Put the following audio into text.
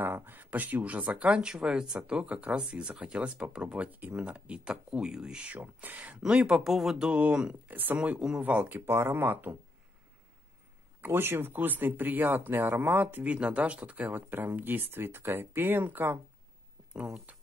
Почти уже заканчиваются, то как раз и захотелось попробовать именно и такую еще. Ну и по поводу самой умывалки, по аромату. Очень вкусный, приятный аромат. Видно, да, что такая вот прям действует такая пенка. Вот.